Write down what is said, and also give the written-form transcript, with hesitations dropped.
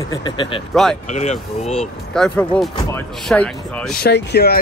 Right. I'm going to go for a walk. Go for a walk. Fight off my anxiety. Shake your